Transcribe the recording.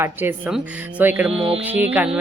చేస్తాం. సో ఇక్కడ మోక్షి.